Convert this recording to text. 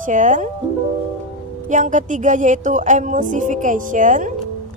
Yang ketiga yaitu emulsification.